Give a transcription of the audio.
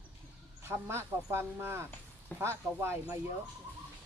ธรรมะก็ฟังมาก พระก็ไหว้มาเยอะ